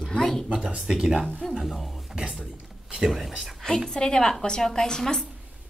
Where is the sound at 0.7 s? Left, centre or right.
Centre.